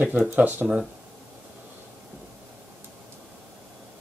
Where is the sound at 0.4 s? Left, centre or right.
Right.